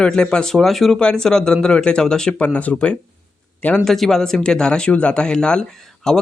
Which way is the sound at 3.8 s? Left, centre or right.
Centre.